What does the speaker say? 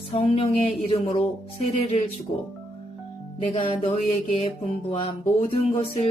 성령의 이름으로 세례를 주고 내가 너희에게 분부한 모든 것을